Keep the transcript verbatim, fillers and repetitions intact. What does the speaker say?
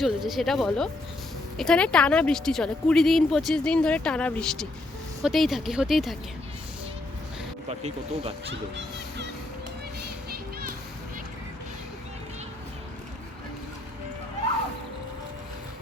চলেছে সেটা বলো। এখানে টানা বৃষ্টি চলে, কুড়ি দিন পঁচিশ দিন ধরে টানা বৃষ্টি হতেই থাকে, হতেই থাকে। পার্কে কত গাছ ছিল।